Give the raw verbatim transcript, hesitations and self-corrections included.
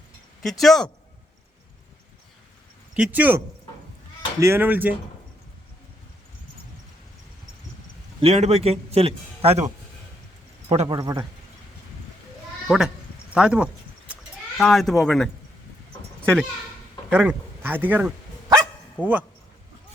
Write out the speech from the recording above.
കിച്ചോ, കിച്ചു, ലിയോനെ വിളിച്ചേ. ലിയോണ്ട് പോയിക്കേ. ശരി, താഴത്ത് പോ. പോട്ടെ പോട്ടെ പോട്ടെ പോട്ടെ, താഴത്ത് പോ, താഴത്ത് പോ പെണ്ണെ. ശരി, ഇറങ്ങ്, താഴത്തേക്ക് ഇറങ്ങ്. പോവാ.